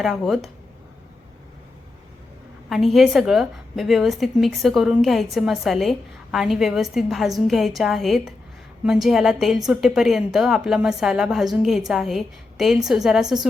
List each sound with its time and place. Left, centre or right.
0.0 s a woman's voice: centre
2.6 s a woman's voice: centre